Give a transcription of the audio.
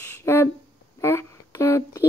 الشبكة.